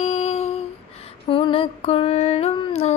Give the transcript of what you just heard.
உனக்குள்ளும்.